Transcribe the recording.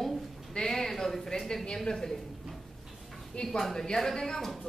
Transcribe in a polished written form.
De los diferentes miembros del equipo. Y cuando ya lo tengamos.